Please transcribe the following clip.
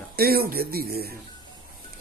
အေးဟုတ်တယ်သိတယ်။